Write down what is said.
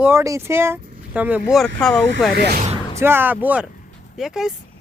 બોરડી છે, તમે બોર ખાવા ઊભા રહ્યા. જો આ બોર દેખાઈશ.